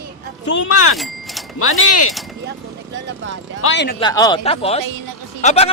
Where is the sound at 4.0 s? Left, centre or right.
Centre.